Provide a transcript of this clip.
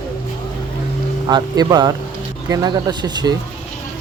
আর এবার কেনাকাটা শেষে।